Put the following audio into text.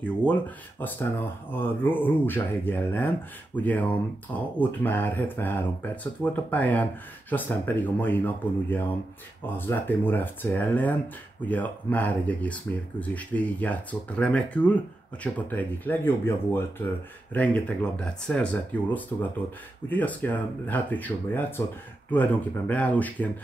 Jól, aztán a Rózsahegy ellen, ugye ott már 73 percet volt a pályán, és aztán pedig a mai napon ugye a Zlaté Moravce ellen, ugye már egy egész mérkőzést végigjátszott remekül, a csapata egyik legjobbja volt, rengeteg labdát szerzett, jól osztogatott, úgyhogy azt kell, hátvédsorban játszott, tulajdonképpen beállósként.